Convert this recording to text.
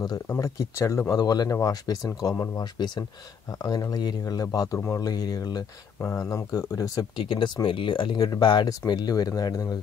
നമ്മുടെ കിച്ചണിലും അതുപോലെ തന്നെ wash basin, common wash basin അങ്ങനെയുള്ള ഏരിയകളിൽ, ബാത്റൂമുകളുള്ള ഏരിയകളിൽ നമുക്ക് ഒരു സെപ്റ്റിക്കിന്റെ സ്മെല്ല് അല്ലെങ്കിൽ ഒരു ബാഡ് സ്മെല്ല് വരുന്നതായിട്ട് നിങ്ങൾക്ക്.